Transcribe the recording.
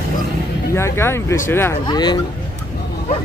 Y acá impresionante, ¿eh?